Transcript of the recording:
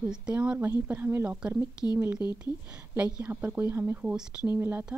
घुसते हैं और वहीं पर हमें लॉकर में की मिल गई थी। लाइक यहाँ पर कोई हमें होस्ट नहीं मिला था।